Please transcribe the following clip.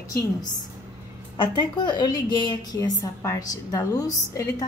Até quando eu liguei aqui essa parte da luz, ele tá